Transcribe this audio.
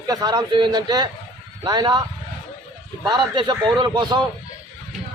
ముఖ్య సారాంశం ఏంటంటే, నాయన, భారతదేశ పౌరుల కోసం.